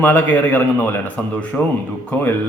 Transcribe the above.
മല കയറി ഇറങ്ങുന്ന പോലെയാണ്. സന്തോഷവും ദുഃഖവും.